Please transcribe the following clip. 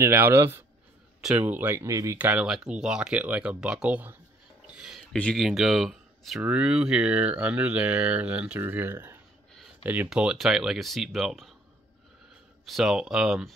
And out of to like maybe kind of like lock it like a buckle, because you can go through here, under there, then through here. Then you pull it tight like a seat belt. So